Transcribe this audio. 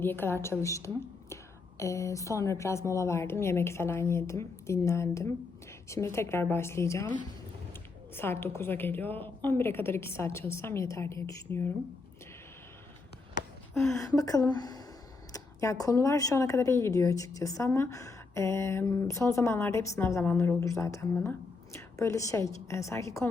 7'ye kadar çalıştım. Sonra biraz mola verdim. Yemek falan yedim. Dinlendim. Şimdi tekrar başlayacağım. Saat 9'a geliyor. 11'e kadar 2 saat çalışsam yeter diye düşünüyorum. Bakalım. Ya konular şu ana kadar iyi gidiyor açıkçası ama son zamanlarda hep sınav zamanları olur zaten bana. Böyle şey, sanki konu